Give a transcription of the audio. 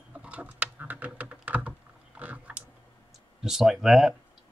Just like that.